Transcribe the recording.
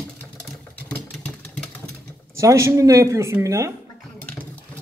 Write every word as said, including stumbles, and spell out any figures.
Sen şimdi ne yapıyorsun Mina? Makarna.